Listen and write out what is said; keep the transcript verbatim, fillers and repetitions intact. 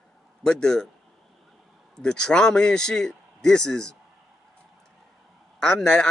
But the, the trauma and shit, this is, I'm not,